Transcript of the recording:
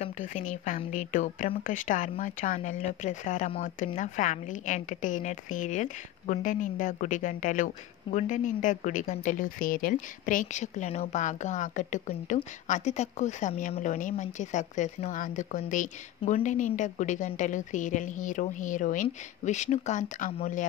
Welcome to cine family 2. ప్రముఖ star మా ఛానల్లో ప్రసారమవుతున్న family entertainer serial గుండె నిండా గుడిగంటలు. గుండె నిండా గుడిగంటలు సీరియల్ ప్రేక్షకులను బాగా ఆకట్టుకుంటూ అతి తక్కువ సమయంలోనే మంచి సక్సెస్ను అందుకుంది. Gunde Ninda Gudigantalu serial hero heroine Vishnukanth Amulya.